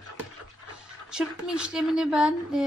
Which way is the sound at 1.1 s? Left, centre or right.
Centre.